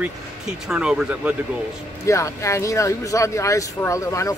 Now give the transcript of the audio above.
Key turnovers that led to goals. Yeah, and you know, he was on the ice for a little, I know.